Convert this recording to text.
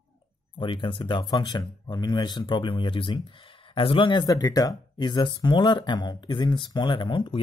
or you can say the function or minimization problem we are using, as long as the data is a smaller amount, is in smaller amount, we